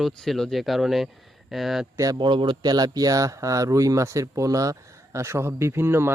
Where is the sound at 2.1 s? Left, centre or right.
Right.